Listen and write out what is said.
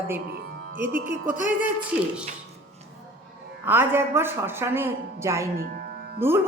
দেবী, এদিকে কোথায় যাচ্ছিস? আজ একবার শ্মশানে যাইনি। দূর।